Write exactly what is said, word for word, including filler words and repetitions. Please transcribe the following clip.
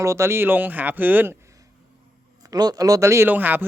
โรตารี่ลงหาพื้น โรโรตารี่ลงหาพื้น